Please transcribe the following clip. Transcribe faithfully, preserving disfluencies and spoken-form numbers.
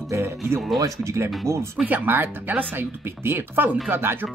É, ideológico de Guilherme Boulos, porque a Marta, ela saiu do P T falando que o Haddad é o